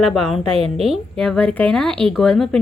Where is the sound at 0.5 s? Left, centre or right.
Right.